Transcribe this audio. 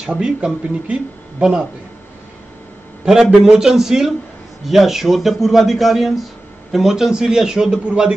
छवि company की बनाते हैं। फिर है विमोचनशील या शोध्य पूर्वाधिकारी अंश। विमोचनशील या शोध्य पूर्वाधिकारी।